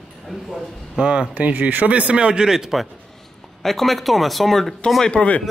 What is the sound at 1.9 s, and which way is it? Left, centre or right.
Speech, right.